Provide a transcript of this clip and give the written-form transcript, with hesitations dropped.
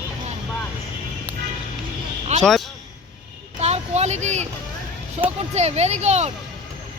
6। তার quality show করছে, very good.